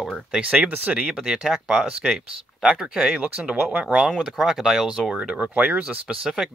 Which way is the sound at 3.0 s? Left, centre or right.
Right.